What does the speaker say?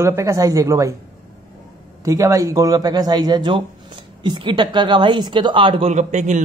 गोलगप्पे का साइज देख लो भाई, ठीक है भाई, गोलगप्पे का साइज है जो इसकी टक्कर का भाई, इसके तो 8 गोलगप्पे गिन।